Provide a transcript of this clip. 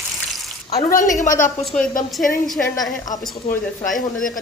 आलू डालने के बाद आपको इसको एकदम से नहीं छेड़ना है, आप इसको थोड़ी देर फ्राई होने दें।